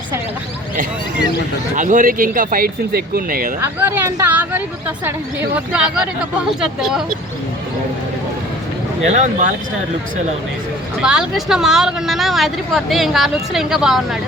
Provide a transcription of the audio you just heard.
కదా. అఘోరికి ఇంకా fight scenes ఎక్కువ ఉన్నాయి కదా. అఘోరి అంటే అఘోరి గుర్తొస్తాడండి, వద్దు అఘోరితో పోల్చొద్దు. ఎలా ఉంది బాలకృష్ణ గారి లుక్స్ ఎలా ఉన్నాయి? బాలకృష్ణ మామూలుగా ఉన్నానా అదిరిపోద్ది, ఇంకా ఆ లుక్స్ లో ఇంకా బాగున్నాడు.